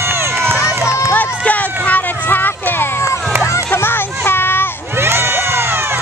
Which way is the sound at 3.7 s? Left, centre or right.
Left.